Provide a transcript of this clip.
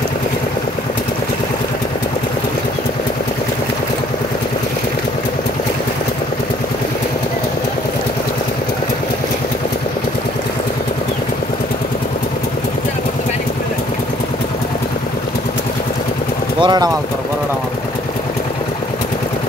বড়টা মাল কর, বড়টা মাল।